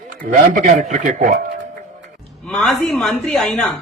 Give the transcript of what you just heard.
Vamp క్యారెక్టర్కి ఎక్కువ. మాజీ మంత్రి అయిన.